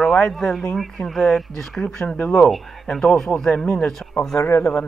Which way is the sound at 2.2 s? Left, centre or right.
Centre.